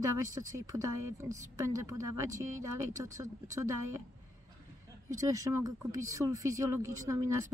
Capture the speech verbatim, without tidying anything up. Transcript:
Dawać to, co jej podaję, więc będę podawać jej dalej to, co, co daję. Jutro jeszcze mogę kupić sól fizjologiczną i nas.